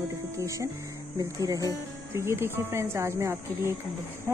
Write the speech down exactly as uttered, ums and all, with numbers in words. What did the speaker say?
Notification मिलती रहे। तो ये देखिए फ्रेंड्स, आज मैं आपके लिए एक बहुत।